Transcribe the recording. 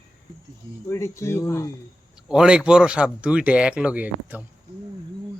ওইটা কি? অনেক বড় সাপ, দুইটা এক লগে একদম।